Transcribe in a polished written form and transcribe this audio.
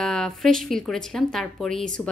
Fresh feel করেছিলাম। তারপরেই সুবা।